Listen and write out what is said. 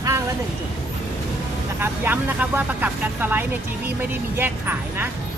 ข้างละ 1 จุด นะครับ ย้ำนะครับว่าประกับกันสไลด์ใน Givi ไม่ได้มีแยกขายนะ